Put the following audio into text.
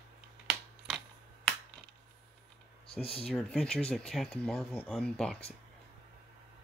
So this is your Adventures of Captain Marvel unboxing.